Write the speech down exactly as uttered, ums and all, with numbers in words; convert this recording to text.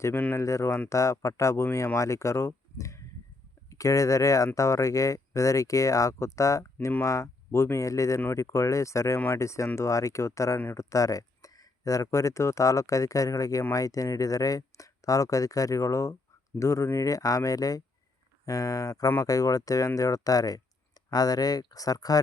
ಜಮೀನಿನಲ್ಲಿರುವಂಥ ಪಟ್ಟಾ ಭೂಮಿಯ ಮಾಲೀಕರು ಕೇಳಿದರೆ ಅಂಥವರಿಗೆ ಬೆದರಿಕೆ ಹಾಕುತ್ತಾ, ನಿಮ್ಮ ಭೂಮಿ ಎಲ್ಲಿದೆ ನೋಡಿಕೊಳ್ಳಿ, ಸರ್ವೆ ಮಾಡಿಸಿ ಎಂದು ಹಾರಿಕೆ ಉತ್ತರ ನೀಡುತ್ತಾರೆ. ಇದರ ಕುರಿತು ತಾಲೂಕು ಅಧಿಕಾರಿಗಳಿಗೆ ಮಾಹಿತಿ ನೀಡಿದರೆ ತಾಲೂಕು ಅಧಿಕಾರಿಗಳು ದೂರು ನೀಡಿ ಆಮೇಲೆ ಕ್ರಮ ಕೈಗೊಳ್ಳುತ್ತೇವೆ ಎಂದು ಹೇಳುತ್ತಾರೆ. ಆದರೆ ಸರ್ಕಾರಿ.